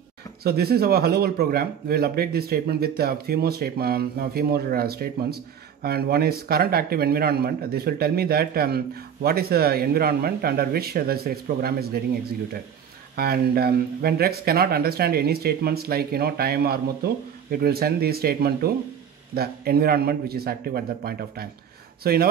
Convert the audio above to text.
So this is our hello world program. We will update this statement with a few more statements, and one is current active environment. This will tell me that what is the environment under which this Rex program is getting executed. And when Rex cannot understand any statements like time or Muthu, it will send this statement to the environment which is active at that point of time. So in our